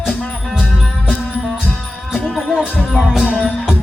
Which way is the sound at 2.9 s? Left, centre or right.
Centre.